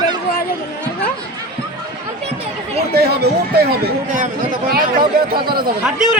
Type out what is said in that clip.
উঠতেই হবে, উঠতেই হবে, ব্যথা করা যাবে না।